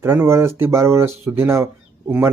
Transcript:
3 વર્ષથી 12 વર્ષ સુધીના ઉંમર.